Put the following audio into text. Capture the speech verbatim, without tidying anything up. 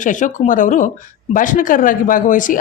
ಅಶೋಕ್ ಕುಮಾರ್ ಅವರು ಭಾಷಣಕಾರರಾಗಿ ಭಾಗವಹಿಸಿ.